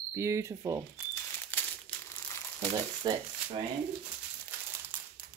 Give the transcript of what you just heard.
Beautiful. So that's that strand.